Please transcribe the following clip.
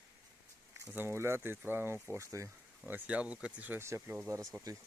Замовляти, відправимо поштою. Ось яблука ці, що я щеплював, зараз хочу їх.